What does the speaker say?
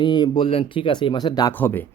উনি বললেন ঠিক আছে, এই মাসে ডাক হবে।